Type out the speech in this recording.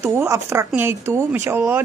Tuh abstraknya itu, Masya Allah.